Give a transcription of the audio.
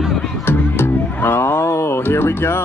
Oh, here we go.